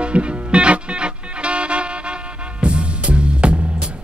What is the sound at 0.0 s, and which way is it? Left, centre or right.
Music, right.